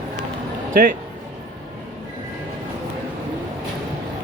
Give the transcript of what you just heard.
Che.